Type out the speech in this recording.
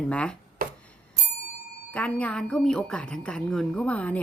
ไหม การงานก็มีโอกาสทางการเงินเข้ามาเนี่ย